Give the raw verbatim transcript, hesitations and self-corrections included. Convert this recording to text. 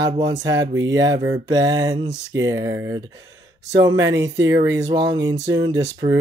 Once had we ever been scared. So many theories wrong and soon disproved.